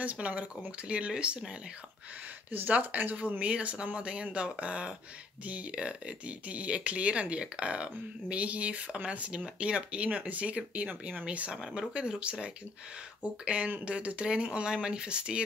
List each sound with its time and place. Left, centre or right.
0.0 s speech: right
2.5 s speech: right
11.5 s speech: centre
11.9 s speech: right